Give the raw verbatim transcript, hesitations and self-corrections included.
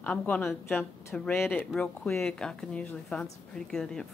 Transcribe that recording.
I'm gonna jump to Reddit real quick. I can usually find some pretty good information.